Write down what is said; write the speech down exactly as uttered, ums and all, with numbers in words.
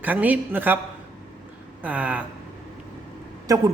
ครั้งนี้นะครับ เจ้าคุณ